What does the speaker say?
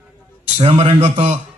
ക്ഷേമരംഗത്ത്.